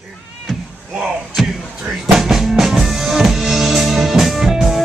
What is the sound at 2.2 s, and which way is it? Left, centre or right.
Drum, centre.